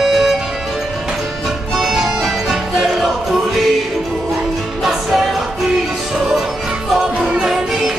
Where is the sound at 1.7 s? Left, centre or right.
Centre.